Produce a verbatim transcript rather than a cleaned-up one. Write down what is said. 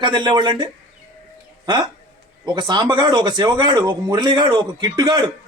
వెళ్ళేవాళ్ళండి? ఆ? ఒక సాంబగాడు, ఒక శివగాడు, ఒక మురళిగాడు, ఒక కిట్టుగాడు.